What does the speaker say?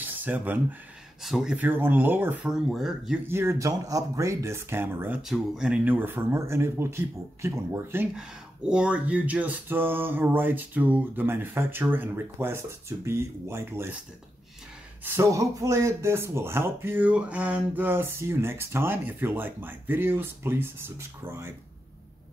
7. So if you're on lower firmware, you either don't upgrade this camera to any newer firmware and it will keep on working, or you just write to the manufacturer and request to be whitelisted. So hopefully this will help you, and see you next time. If you like my videos, please subscribe.